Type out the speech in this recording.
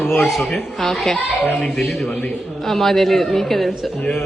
Words, okay? Okay. మీకు తెలియదు ఇవన్నీ. మాకు తెలియదు, మీకే తెలుసు.